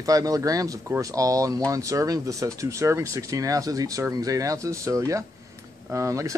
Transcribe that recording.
Milligrams, of course, all in one serving. This has two servings, 16 ounces. Each serving is 8 ounces. So yeah, like I said,